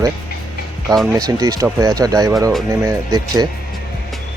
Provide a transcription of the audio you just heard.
কারণ মেশিনটি স্টপ হয়ে আছে, ড্রাইভারও নেমে দেখছে।